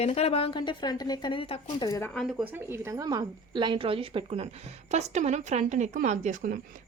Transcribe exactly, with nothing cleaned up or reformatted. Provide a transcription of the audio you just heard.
వెనకాల భాగం కంటే ఫ్రంట్ నెక్ అనేది తక్కువ ఉంటుంది కదా, అందుకోసం ఈ విధంగా mark line draw చేసి పెట్టుకున్నాను. ఫస్ట్ మనం front neck mark చేసుకుందాం.